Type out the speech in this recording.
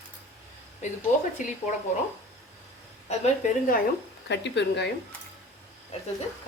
இது போக சில்லி போட போகிறோம். அது மாதிரி பெருங்காயம், கட்டி பெருங்காயம், அடுத்தது.